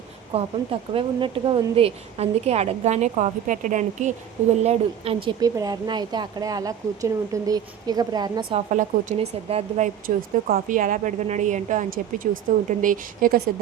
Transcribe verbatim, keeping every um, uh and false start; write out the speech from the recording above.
కోపం తక్కువే ఉన్నట్టుగా ఉంది, అందుకే అడగగానే కాఫీ పెట్టడానికి వెళ్ళాడు అని చెప్పి ప్రేరణ అయితే అక్కడే అలా కూర్చుని ఉంటుంది. ఇక ప్రేరణ సోఫాలో కూర్చుని సిద్ధార్థ్ వైపు చూస్తూ కాఫీ ఎలా పెడుతున్నాడు ఏంటో అని చెప్పి చూస్తూ ఉంటుంది. ఇక సిద్ధార్థ్.